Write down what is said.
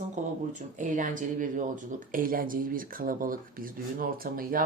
Kova burcum, eğlenceli bir yolculuk, eğlenceli bir kalabalık, bir düğün ortamı. Ya.